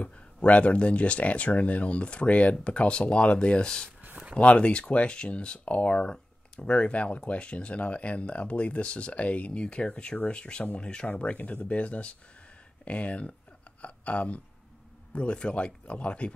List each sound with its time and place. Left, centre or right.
0.0 s speech: left